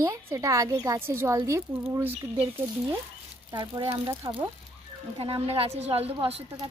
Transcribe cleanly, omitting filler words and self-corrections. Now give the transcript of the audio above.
সেটা আগে গাছে জল দিয়ে পূর্বপুরুষদেরকে দিয়ে তারপরে আমরা খাবো। এখানে আমরা গাছে জল দেবো অশ্বত্থ।